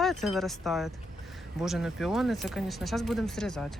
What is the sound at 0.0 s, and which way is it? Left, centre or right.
Speech, centre.